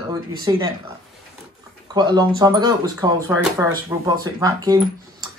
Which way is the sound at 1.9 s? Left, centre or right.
Centre.